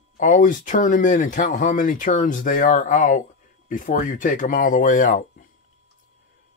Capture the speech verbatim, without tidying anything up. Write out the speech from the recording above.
Always turn them in and count how many turns they are out before you take them all the way out.